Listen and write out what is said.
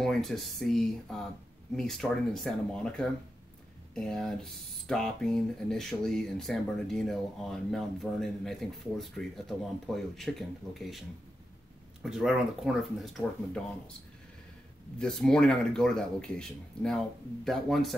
Going to see me starting in Santa Monica and stopping initially in San Bernardino on Mount Vernon and I think 4th Street at the Juan Pollo Chicken location, which is right around the corner from the historic McDonald's. This morning I'm going to go to that location. Now, that one